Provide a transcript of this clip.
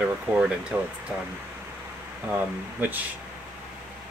Record until it's done. Which.